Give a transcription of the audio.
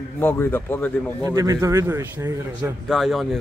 Mogu i da pobedimo, mogu Vidim i Davidović ne igra, da. Da, i on je.